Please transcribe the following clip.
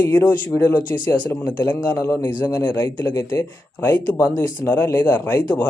ఈ రోజు వీడియోలో వచ్చేసి అసలు మన తెలంగాణలో నిజంగానే రైతులకైతే రైతు బంధు ఇస్తున్నారా లేదా రైతు